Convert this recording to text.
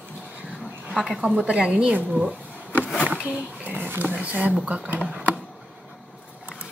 Pakai komputer yang ini ya, Bu. Oke. Oke, bentar saya bukakan.